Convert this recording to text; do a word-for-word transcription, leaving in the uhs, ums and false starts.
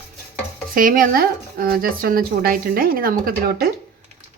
സേമിയ ഒന്ന് ജസ്റ്റ് ഒന്ന് ചൂടായിട്ടുണ്ട്. ഇനി നമുക്കിതിലോട്ട്